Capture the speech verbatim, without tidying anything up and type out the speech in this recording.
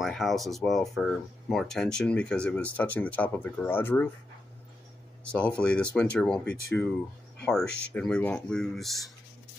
My house as well for more tension because it was touching the top of the garage roof. So hopefully this winter won't be too harsh and we won't lose.